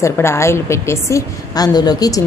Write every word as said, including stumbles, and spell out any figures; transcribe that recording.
సరిపడా ఆయిల్ పెట్టేసి అందులోకి చిన్న.